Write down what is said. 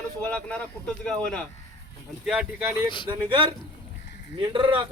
माणूस ओळखणारा कुठंच गावना आणि त्या ठिकाणी एक धनगर मेंढर.